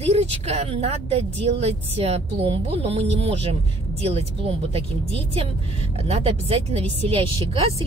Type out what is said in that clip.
Дырочка, надо делать пломбу, но мы не можем делать пломбу таким детям. Надо обязательно веселящий газ.